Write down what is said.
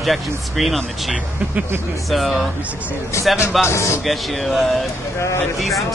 Projection screen on the cheap. So $7 will get you a decent.